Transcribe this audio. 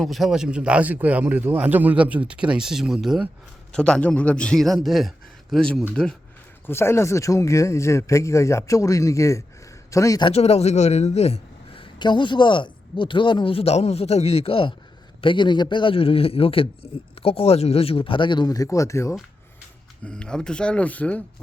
사용하시면 좀 나으실 거예요. 아무래도 안전불감증 특히나 있으신 분들, 저도 안전불감증이긴 한데 그러신 분들, 그 사일런스가 좋은 게 이제 배기가 이제 앞쪽으로 있는 게 저는 이 단점이라고 생각을 했는데, 그냥 호스가 뭐 들어가는 호스 나오는 호스 다 여기니까 배기는 그냥 빼가지고 이렇게 꺾어가지고 이런 식으로 바닥에 놓으면 될 것 같아요. 아무튼 사일런스.